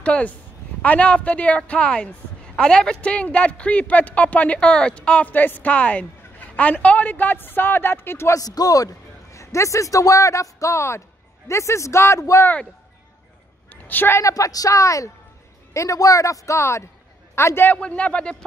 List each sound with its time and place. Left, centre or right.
0.0 s speech: centre
5.3 s a woman's voice: left
8.3 s a man's voice: left
13.7 s a sound: left
14.1 s a man's voice: left
17.7 s speech: left